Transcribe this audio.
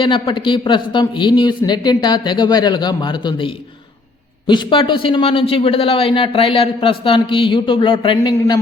అయినప్పటికీ ప్రస్తుతం ఈ న్యూస్ నెట్టింట తెగ వైరల్గా మారుతుంది. పుష్ప 2 సినిమా నుంచి విడుదల అయిన ట్రైలర్ ప్రస్తుతానికి యూట్యూబ్లో ట్రెండింగ్.